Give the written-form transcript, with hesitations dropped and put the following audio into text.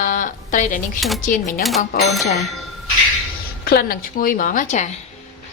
ត្រីដែលនាងខ្ញុំចៀនមិញហ្នឹងបងប្អូនចាក្លិននឹងឈ្ងុយហ្មងណាចា។